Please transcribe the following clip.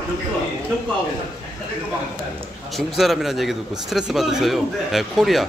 중국 사람이라는 얘기 듣고 스트레스 받아서요. 네, 코리아.